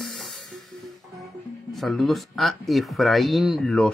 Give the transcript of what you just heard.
Saludos a Efraín Los.